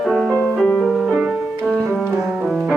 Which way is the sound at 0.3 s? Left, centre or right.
Left.